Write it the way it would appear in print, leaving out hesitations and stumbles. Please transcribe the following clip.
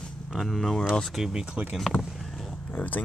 I don't know where else it could be clicking. Everything.